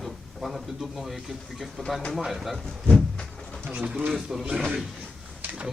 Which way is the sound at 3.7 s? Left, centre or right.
Right.